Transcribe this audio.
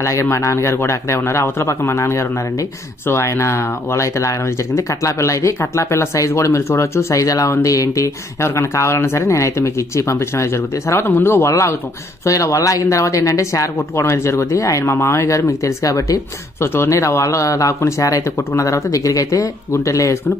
అలాగే మా నాన్నగారు కూడా అక్కడే ఉన్నారు. అవతల పక్క మా నాన్నగారు ఉన్నారండి. సో ఆయన వల అయితే లాగడం జరిగింది. కట్లా పిల్ల ఇది. కట్లా పిల్ల సైజు కూడా మీరు చూడొచ్చు. సైజ్ ఎలా ఉంది ఏంటి, ఎవరికైనా కావాలన్నా సరే నేనైతే మీకు ఇచ్చి పంపించడం అయితే జరుగుతుంది. తర్వాత ముందుగా వల లాగుతాం. సో ఇలా వల లాగిన తర్వాత ఏంటంటే షేర్ కొట్టుకోవడం అయితే జరుగుతుంది. ఆయన మా మామయ్య గారు మీకు తెలుసు కాబట్టి. సో చూడండి, ఇలా వల లాక్కుని షేర్ అయితే కొట్టుకున్న తర్వాత దగ్గరికి అయితే గుంటెల్లో వేసుకుని.